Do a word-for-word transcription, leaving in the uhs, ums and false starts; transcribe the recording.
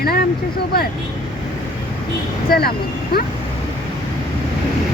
येणार आमच्यासोबत? चला मग. हां.